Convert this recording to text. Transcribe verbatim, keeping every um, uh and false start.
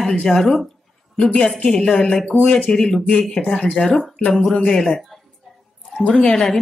हलजारो लुबी असके ल लकुया चेरी लुबी हेटा हलजारो ल मुरुंगा एला मुरुंगा एला।